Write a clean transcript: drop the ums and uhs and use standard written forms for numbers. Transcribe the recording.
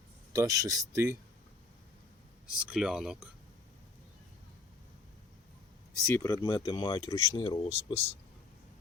Та шести склянок. Всі предмети мають ручний розпис.